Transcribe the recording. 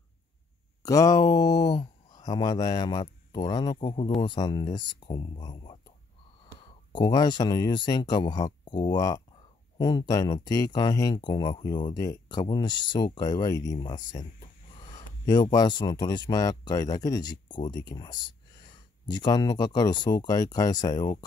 ガオ浜田山虎の子不動産です。こんばんはと。子会社の優先株発行は本体の定款変更が不要で、株主総会はいりませんと。レオパレスの取締役会だけで実行できます。時間のかかる総会開催を。